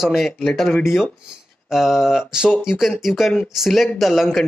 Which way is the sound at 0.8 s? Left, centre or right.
Centre.